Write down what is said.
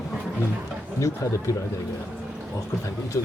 이 new card 필요하다 이거야. 그렇다. 이쪽.